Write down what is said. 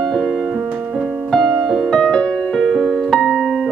(no speech)